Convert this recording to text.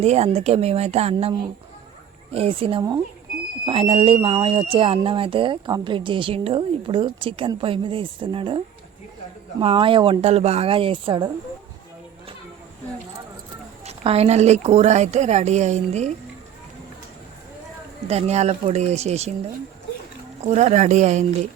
అందుకే మేమైతే అన్నం వేసినాము. ఫైనల్లీ మామయ్య వచ్చి అన్నం అయితే కంప్లీట్ చేసిండు. ఇప్పుడు చికెన్ పొయ్యి మీద ఇస్తున్నాడు. మామయ్య వంటలు బాగా చేస్తాడు. ఫైనల్లీ కూర అయితే రెడీ అయింది. ధనియాల పొడి వేసేసిండు. కూర రెడీ అయింది.